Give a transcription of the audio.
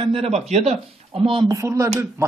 Bak ya da aman bu sorular böyle.